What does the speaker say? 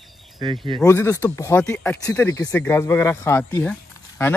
देखिए रोजी दोस्तों बहुत ही अच्छी तरीके से ग्रास वगैरह खाती है, है ना।